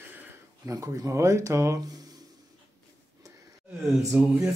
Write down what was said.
Und dann gucke ich mal weiter. Also, jetzt.